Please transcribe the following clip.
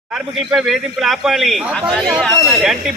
కార్మికులపై వేధింపులు ఆపాలి. ఎన్టీ.